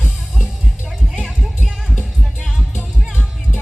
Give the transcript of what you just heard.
คนจนแทบทุกอย่างสนามสงครามที่